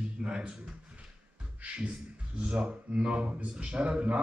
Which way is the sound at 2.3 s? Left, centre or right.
Centre.